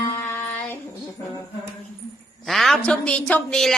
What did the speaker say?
ย อ้าวโชคดีโชคดี.